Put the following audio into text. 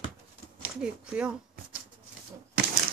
그리고요.